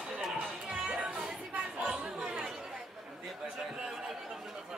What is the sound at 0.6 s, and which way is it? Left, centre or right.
Music, right.